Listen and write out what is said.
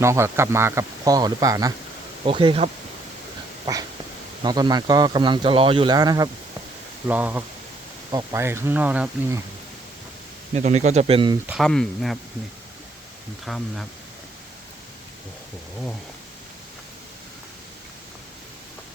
น้องเขากลับมากับพ่อเขาหรือเปล่านะ โอเคครับ ไป น้องต้นมันก็กำลังจะรออยู่แล้วนะครับ รอ ออกไปข้างนอกนะครับนี่ เนี่ยตรงนี้ก็จะเป็นถ้ำนะครับนี่ เป็นถ้ำนะครับ โอ้โห